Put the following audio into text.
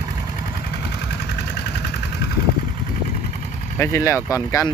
ໃຜຊິແລ້ວກ່ອນກັນ.